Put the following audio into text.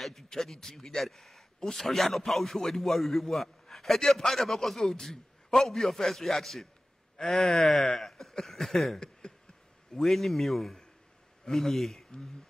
Atwitwa ne tiri hwi ne wosɔre anɔpa, wohwɛ w'anim ahwehwɛ mu a, ɛdeɛ paa na ɛbɛkɔ so wɔ wo tirim? What will be your first reaction? Wei ni mi o, mi nie.